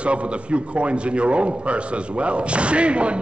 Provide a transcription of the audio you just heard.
Yourself with a few coins in your own purse as well. Shame on